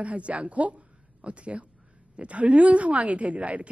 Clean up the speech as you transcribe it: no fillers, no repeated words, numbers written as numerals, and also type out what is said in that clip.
하지 않고 어떻게 해요? 전륜성왕이 되리라 이렇게.